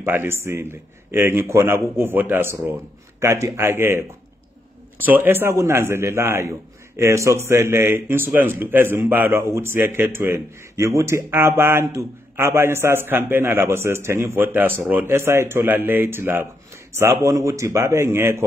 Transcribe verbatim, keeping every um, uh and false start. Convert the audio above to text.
Ngibhalisile, eh ngikhona ku voters roll, kanti akekho. So esakunanzelelayo eh sokusele insuku ezimbalwa ukuthi siye ekhethweni yikuthi abantu abanye sasicampaigna labo sesithenga i-voters roll esayithola late lakho, sabona ukuthi babengekho.